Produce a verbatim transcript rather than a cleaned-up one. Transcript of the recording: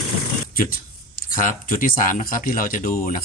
จุดครับจุดที่สามนะครับที่เราจะดูนะ